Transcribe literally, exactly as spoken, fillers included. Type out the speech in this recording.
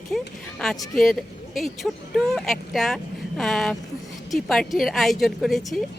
আজকের এই ছোট্ট একটা টি পার্টির আয়োজন করেছি।